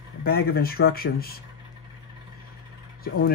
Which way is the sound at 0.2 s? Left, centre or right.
Left.